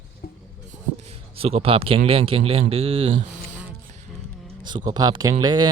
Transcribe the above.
สุขภาพแข็งแรงแข็งแรงเด้อ สุขภาพแข็งแร